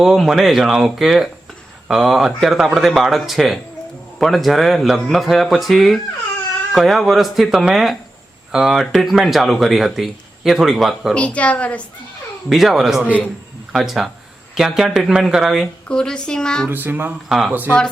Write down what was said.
તો મને એ જણાવો કે અત્યારે તો આપણે તે બાળક છે, પણ જ્યારે લગ્ન થયા પછી કયા વર્ષથી તમે ટ્રીટમેન્ટ ચાલુ કરી હતી એ થોડીક વાત કરો. બીજા વર્ષથી. બીજા વર્ષથી. અચ્છા, ક્યાં ક્યાં ટ્રીટમેન્ટ કરાવી? કુરુસીમાં. કુરુસીમાં. હા. પછી.